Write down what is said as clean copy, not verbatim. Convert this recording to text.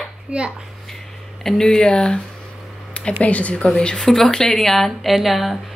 Ja. En nu heeft Mees natuurlijk alweer zijn voetbalkleding aan. En